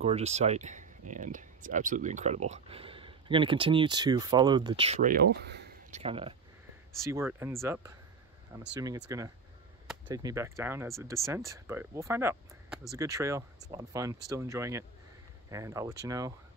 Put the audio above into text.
Gorgeous site, and it's absolutely incredible. I'm going to continue to follow the trail to kind of see where it ends up. I'm assuming it's going to take me back down as a descent, but we'll find out. It was a good trail. It's a lot of fun. Still enjoying it, and I'll let you know.